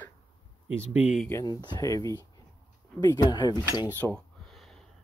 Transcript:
It's big and heavy chainsaw.